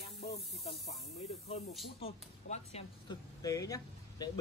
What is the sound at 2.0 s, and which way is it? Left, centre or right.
Speech, centre.